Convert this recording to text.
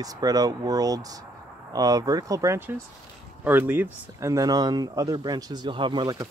Spread out whorled vertical branches or leaves, and then on other branches you'll have more like a